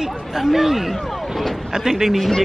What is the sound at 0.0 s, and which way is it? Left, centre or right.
Speech, centre.